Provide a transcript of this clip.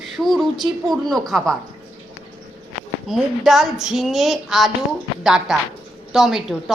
সুরুচিপূর্ণ খাবার। মুগ ডাল, ঝিঙে, আলু, ডাঁটা, টমেটো।